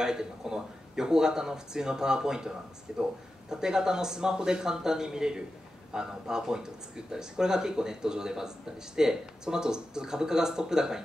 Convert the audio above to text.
れてるのはこの横型の普通のパワーポイントなんですけど、縦型のスマホで簡単に見れるパワーポイントを作ったりして、これが結構ネット上でバズったりして、その後ちょっと株価がストップ高に。